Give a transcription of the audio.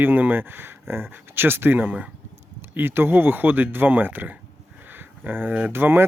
Рівними частинами. І того виходить 2 метри. 2 метри.